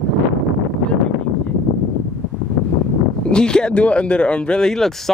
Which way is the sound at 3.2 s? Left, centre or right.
Centre.